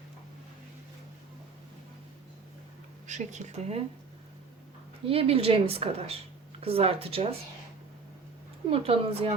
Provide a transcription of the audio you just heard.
Bu şekilde yiyebileceğimiz kadar kızartacağız. Yumurtanın ziyan.